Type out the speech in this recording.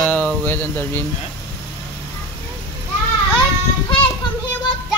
Wheel on the rim. Hey, come here, what's